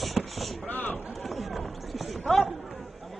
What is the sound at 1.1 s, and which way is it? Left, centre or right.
Run, centre.